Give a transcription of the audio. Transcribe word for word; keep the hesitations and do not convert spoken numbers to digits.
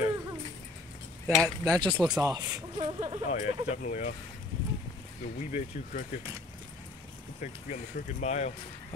That that just looks off. Oh yeah, it's definitely off. It's a wee bit too crooked. Looks like to be on the crooked mile.